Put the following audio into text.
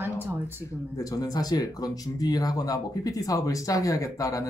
많죠, 지금은. 근데 저는 사실 그런 준비를 하거나 뭐 PPT 사업을 시작해야겠다라는